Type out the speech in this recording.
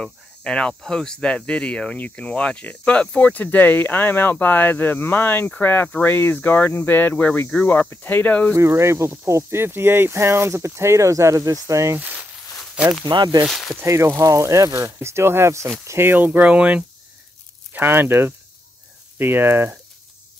And I'll post that video and you can watch it. But for today, I am out by the Minecraft raised garden bed where we grew our potatoes. We were able to pull 58 pounds of potatoes out of this thing. That's my best potato haul ever. We still have some kale growing, kind of. The